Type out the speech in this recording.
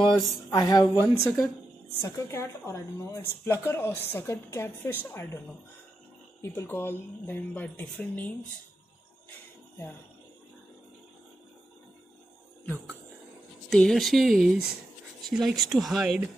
Because I have one sucker cat, or I don't know, it's plucker or sucker catfish, I don't know. People call them by different names. Yeah. Look, there she is. She likes to hide.